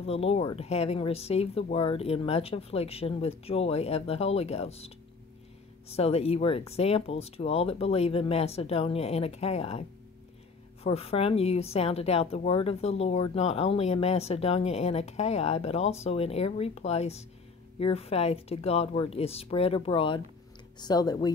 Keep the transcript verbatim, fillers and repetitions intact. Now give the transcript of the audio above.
The Lord, having received the word in much affliction with joy of the Holy Ghost, so that ye were examples to all that believe in Macedonia and Achaia. For from you sounded out the word of the Lord, not only in Macedonia and Achaia, but also in every place your faith to Godward is spread abroad, so that we